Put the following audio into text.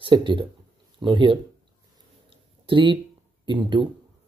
Sec theta. Now here 3 into